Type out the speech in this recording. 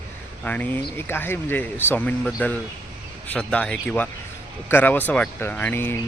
आणि एक आहे म्हणजे स्वामींबद्दल श्रद्धा आहे किंवा करावंसं वाटतं. आणि.